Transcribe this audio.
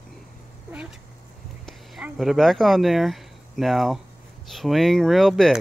Put it back on there. Now, swing real big.